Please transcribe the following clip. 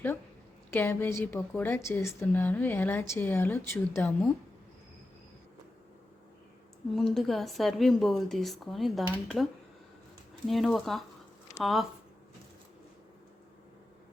Cabbage pakoda చేస్తున్నాను. ఎలా చేయాలో చూద్దాము. ముందుగా సర్వింగ్ బౌల్ తీసుకొని దాంట్లో నేను ఒక హాఫ్.